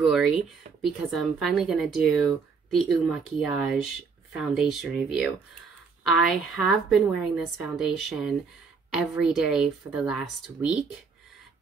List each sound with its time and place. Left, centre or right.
0.0 s speech: centre